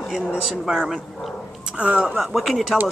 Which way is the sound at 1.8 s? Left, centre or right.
Right.